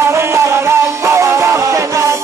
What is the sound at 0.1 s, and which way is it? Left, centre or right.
Music, right.